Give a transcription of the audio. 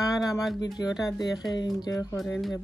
আর আমার ভিডিওটা দেখে এনজয় করেন।